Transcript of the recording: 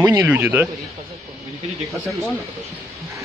Мы не люди, да? Вы не хотите По закону.